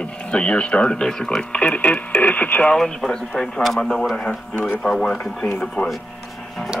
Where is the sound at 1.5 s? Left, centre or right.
Left.